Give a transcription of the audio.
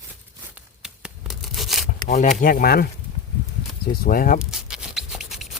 ตอนแรกแยกมัน สวยๆครับ